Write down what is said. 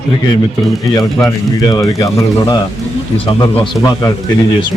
పాత్రికేయ మిత్రులకి, electronic media వారికి అందరూ కూడా ఈ సందర్భ శుభాకాంక్షలు తెలియజేసుకుంటున్నాను.